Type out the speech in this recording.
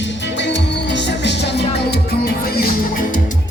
When she rich and don't come for you.